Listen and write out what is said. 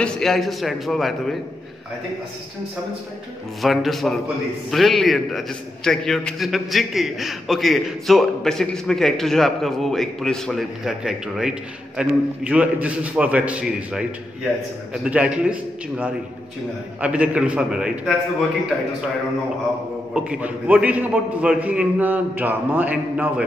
This AIC stand for, by the way? I think Assistant Sub Inspector. Wonderful. Of Police. Brilliant. I just check your GK. Okay, so basically इसमें character जो है आपका वो एक police वाले का character, right? And you this is for web series, right? Yeah, it's a web And the title is Chingari. Chingari. अभी तक confirm है, right? That's the working title, so I don't know how. Okay. What do you think about working in a drama and now web?